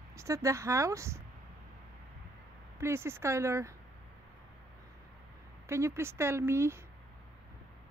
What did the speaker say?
Is that the house? Please, Skylar. Can you please tell me?